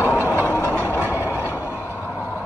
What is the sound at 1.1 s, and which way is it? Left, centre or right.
Train, right.